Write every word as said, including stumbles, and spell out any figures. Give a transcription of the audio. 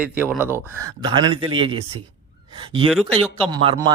ఏదైతే ఉన్నదో దానిని తెలియజేసి ఎరుక యొక్క మర్మ.